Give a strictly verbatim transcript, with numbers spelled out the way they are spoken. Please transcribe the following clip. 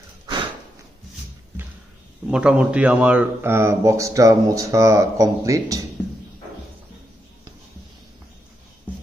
মোটামুটি আমার বক্সটা মোছা কমপ্লিট।